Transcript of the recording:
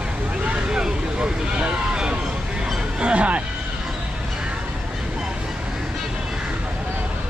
来。